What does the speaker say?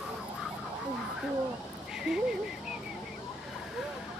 This is cool.